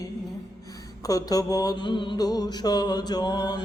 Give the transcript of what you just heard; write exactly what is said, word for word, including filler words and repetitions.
কত বন্ধু স্বজন।